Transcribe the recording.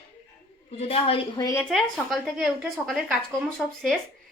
পুজো দেওয়া হয়ে গেছে। সকাল থেকে উঠে সকালের কাজকর্ম সব শেষ।